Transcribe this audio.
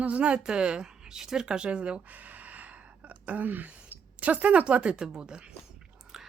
Ну, знаєте, четвірка жезлів. Частина платити буде.